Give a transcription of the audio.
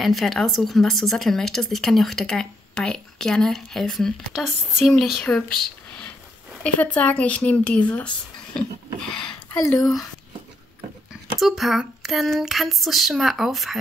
Ein Pferd aussuchen, was du satteln möchtest. Ich kann dir auch dabei gerne helfen. Das ist ziemlich hübsch. Ich würde sagen, ich nehme dieses. Hallo. Super, dann kannst du es schon mal aufhalten.